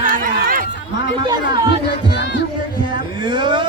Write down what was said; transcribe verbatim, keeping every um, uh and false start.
มามาอีหล่ะคุ้มยายแขนคุ้มยายแขน เออ